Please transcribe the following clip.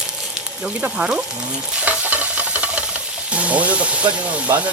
여기다 바로? 여기다 볶아지면 마늘.